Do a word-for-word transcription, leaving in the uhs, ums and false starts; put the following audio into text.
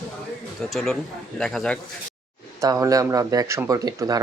তো চলুন দেখা যাক। তাহলে আমরা ব্যাগ সম্পর্কে একটু ধারণা।